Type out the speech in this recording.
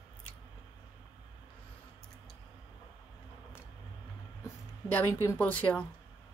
Daming pimples siya.